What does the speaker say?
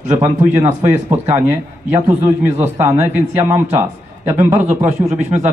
Że pan pójdzie na swoje spotkanie, ja tu z ludźmi zostanę, więc ja mam czas. Ja bym bardzo prosił, żebyśmy